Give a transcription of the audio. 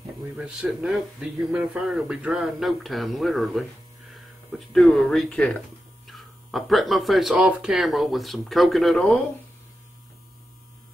Leave it sitting out, dehumidifier, it'll be dry in no time, literally. Let's do a recap. I prepped my face off camera with some coconut oil.